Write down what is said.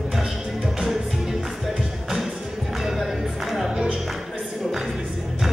В нашем мегаполисе нет столичных Тбилиси, люди продаются на обочине, красиво в бизнесе.